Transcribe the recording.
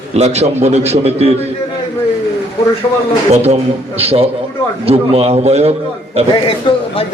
লাকসাম বণিক সমিতির প্রথম যুগ্ম আহ্বায়ক এবং।